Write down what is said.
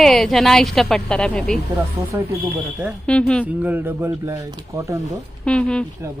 ಜನ ಇಷ್ಟಪಡ್ತಾರೆ may be. ಈ ತರ ಸೊಸೈಟಿದು ಬರುತ್ತೆ. ಸಿಂಗಲ್, ಡಬಲ್, ಬ್ಲ್ಯಾ ಇದು ಕಾಟನ್ದು. ಹ್ಮ್ ಹ್ಮ್ ಈ ತರ.